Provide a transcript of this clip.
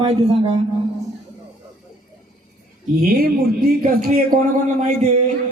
माहिती सांगा. ही मूर्ती कसली आहे कोणाकोणाला माहिती आहे?